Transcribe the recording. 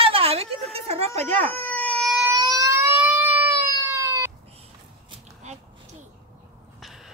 Ve, quítate esa ropa ya. Aquí.